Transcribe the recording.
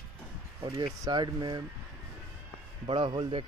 और ये साइड में बड़ा होल देख।